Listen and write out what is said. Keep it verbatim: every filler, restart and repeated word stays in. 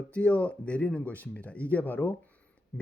뛰어내리는 것입니다. 이게 바로.